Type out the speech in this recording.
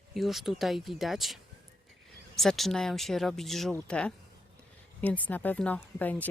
Już tutaj widać, zaczynają się robić żółte, więc na pewno będzie.